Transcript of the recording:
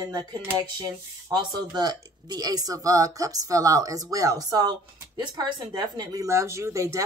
In the connection. Also, the Ace of Cups fell out as well. So this person definitely loves you. They